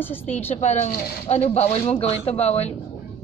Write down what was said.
Sa stage na parang, ano, bawal mong gawin to, bawal.